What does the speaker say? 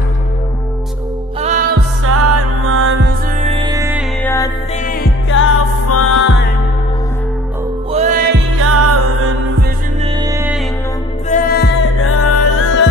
So outside my misery, I think I'll find a way of envisioning a better.